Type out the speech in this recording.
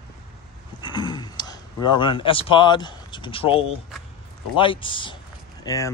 We are running SPOD to control the lights and